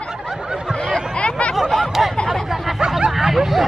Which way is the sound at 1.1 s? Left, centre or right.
Left.